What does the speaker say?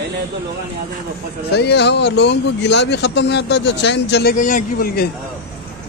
नहीं तो लोग नहीं आते तो ऊपर चढ़। सही है, और लोगों को गिला भी ख़त्म नहीं आता जो चैन चले गए यहाँ की बल्कि।